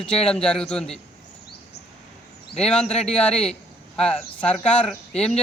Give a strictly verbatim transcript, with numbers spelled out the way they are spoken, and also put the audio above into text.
చేయడం జరుగుతుంది. రేవంత్ రెడ్డి గారి సర్కార్ ఏం.